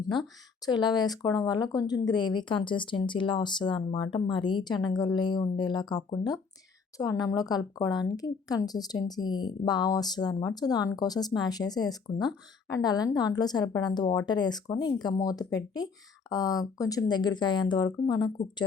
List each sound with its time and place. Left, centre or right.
0.6 s speech: centre